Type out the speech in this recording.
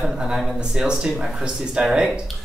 And I'm in the sales team at Christie's Direct.